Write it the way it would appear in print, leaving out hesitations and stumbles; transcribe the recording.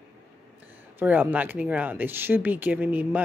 For real, I'm not kidding around. They should be giving me money.